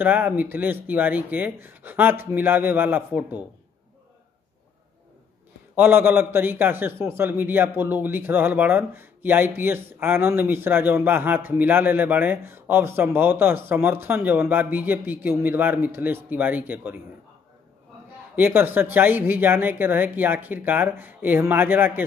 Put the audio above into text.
मिथिलेश तिवारी के हाथ मिलावे वाला फोटो। अलग अलग तरीका से सोशल मीडिया पर लोग लिख रहल बाड़न कि आईपीएस आनंद मिश्रा जौन बा हाथ मिला लेले बाड़े, अब संभवतः समर्थन जौन बा बीजेपी के उम्मीदवार मिथिलेश तिवारी के करी हैं। एकर सच्चाई भी जाने के रहे कि आखिरकार एह माजरा के।